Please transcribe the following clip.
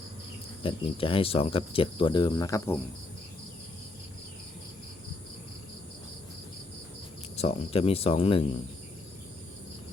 แอดมินจะให้ 2 กับ 7 ตัวเดิมนะครับผม 2 จะมี 2 1